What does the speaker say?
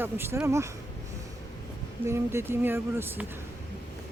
Yapmışlar ama benim dediğim yer burası.